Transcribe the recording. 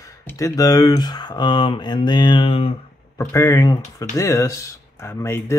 Did those, and then preparing for this, I made